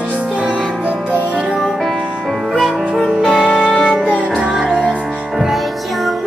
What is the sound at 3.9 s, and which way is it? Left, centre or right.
Music, right.